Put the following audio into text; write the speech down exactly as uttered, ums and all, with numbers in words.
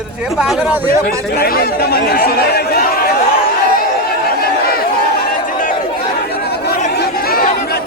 సేపు ఆగరాదు.